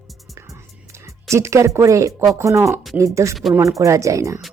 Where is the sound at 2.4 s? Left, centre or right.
Right.